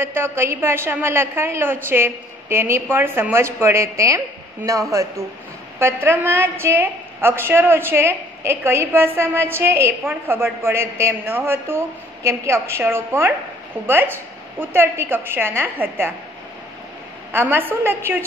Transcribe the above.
કઈ ભાષામાં લખાયેલો છે તેની પણ સમજ પડે તેમ ન હતું. પત્રમાં જે અક્ષરો છે એ કઈ ભાષામાં છે એ પણ ખબર પડે તેમ ન હતું, કેમ કે અક્ષરો પણ ખૂબ જ ઉતરતી કક્ષાના હતા. આમાં શું લખ્યું?